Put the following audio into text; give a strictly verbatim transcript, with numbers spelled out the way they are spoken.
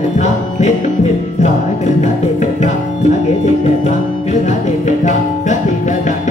धा ते धा धा ते धा धा गे ते धा धा ते धा गा ते धा.